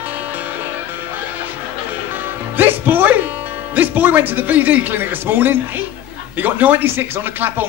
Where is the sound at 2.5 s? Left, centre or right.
Right.